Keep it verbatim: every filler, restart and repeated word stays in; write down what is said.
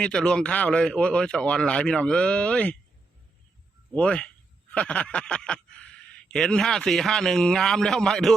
มีแต่รวงข้าวเลย โอ้ยโอ้ยสะออนหลายพี่น้องเอ้ย โอ้ย เห็นห้าสี่ห้าหนึ่งงามแล้วมาดู